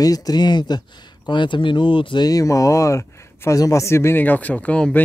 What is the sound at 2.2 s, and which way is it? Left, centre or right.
Speech, left.